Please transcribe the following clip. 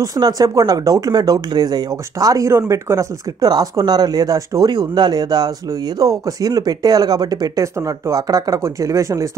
చూస్తున్నంతసేపు కూడా నాకు డౌట్ల మీద డౌట్లు రేజ్ అయ్యాయి. ఒక స్టార్ హీరోని పెట్టుకొని అసలు స్క్రిప్ట్ రాసుకున్నారా లేదా, స్టోరీ ఉందా లేదా, అసలు ఏదో ఒక సీన్లు పెట్టేయాలి కాబట్టి పెట్టేస్తున్నట్టు అక్కడక్కడ కొంచెం ఎలివేషన్లు ఇస్తూ.